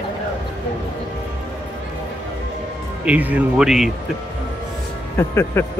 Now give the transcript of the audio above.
Asian Woody.